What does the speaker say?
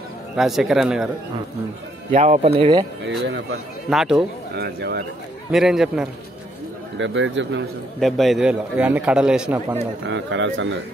రాజశేఖర్ అన్న గారు. యావప్ప నీవే? నాటు. మీరేం చెప్పినారు? 75 చెప్పినాము సార్. 75,000. ఇవన్నీ కడలు వేసిన పనులు. కడాలు సన్నవి.